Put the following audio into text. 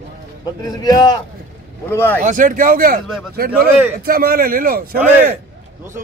32 रुपया बोलो भाई। हाँ सेठ क्या हो गया? सेठ बोलो, अच्छा माल है, ले लो, सोना है। 200।